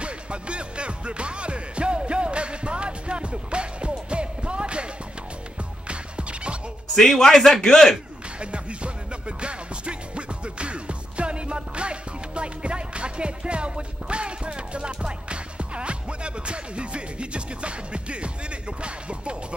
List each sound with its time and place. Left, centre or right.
0.0 s music: right
7.0 s a man's voice: centre
8.4 s music: right